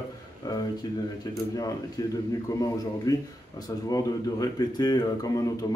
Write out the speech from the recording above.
qui est devenu commun aujourd'hui, à savoir de répéter comme un automate.